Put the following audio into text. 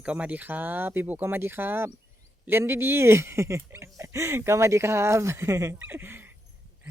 ก็มาดีครับพี่บุก็มาดีครับ เรียนดีๆ ก็มาดีครับ